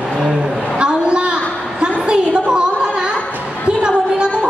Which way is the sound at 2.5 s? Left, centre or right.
Right.